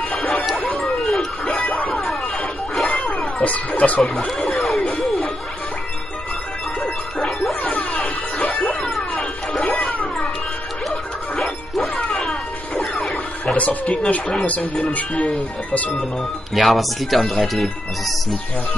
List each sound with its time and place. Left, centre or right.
0.3 s music: centre
1.7 s music: left
2.7 s a sound: centre
3.2 s music: left
4.4 s music: centre
7.2 s dog: centre
8.5 s music: centre
11.3 s music: centre
13.6 s speech: left
16.5 s speech: centre